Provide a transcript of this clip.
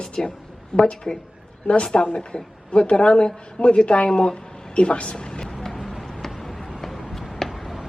Батьки, наставники, ветерани, ми вітаємо і вас.